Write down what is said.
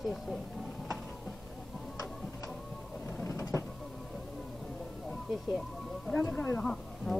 谢谢，谢谢。这样就可以了哈。好。